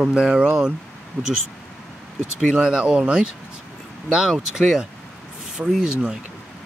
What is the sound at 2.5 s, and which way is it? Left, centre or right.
Speech, centre.